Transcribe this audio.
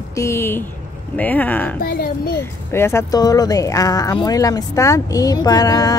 Ti. Deja. Para mí. Pero ya está todo lo de Amor y la Amistad y para.